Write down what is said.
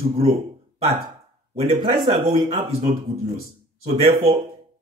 To grow. But when the prices are going up, it's not good news. So therefore,